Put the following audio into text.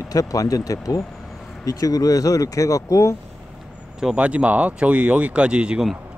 테프, 안전 테프 이쪽으로 해서 이렇게 해갖고 저 마지막 저기 여기까지 지금.